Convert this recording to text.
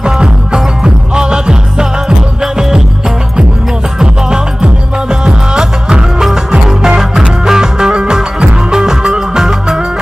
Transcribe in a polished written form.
Alacaksan al beni, Munos babam duymadan.